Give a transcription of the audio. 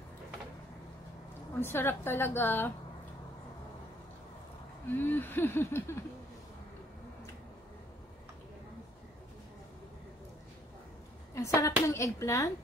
Ang sarap talaga. Ang sarap ng eggplant.